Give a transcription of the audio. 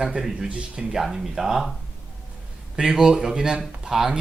상태를 유지시키는 게 아닙니다. 그리고 여기는 방해.